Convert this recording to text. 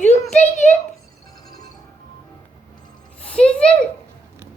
Yükleyin. Sizin.